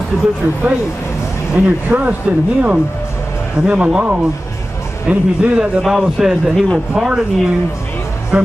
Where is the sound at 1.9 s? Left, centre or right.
Centre.